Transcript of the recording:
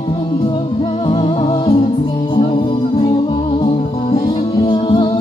Grow cold and scars grow old, and we all.